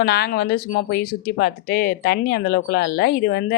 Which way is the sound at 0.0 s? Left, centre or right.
Left.